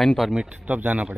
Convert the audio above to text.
Permit तब जाना पड़ेगा।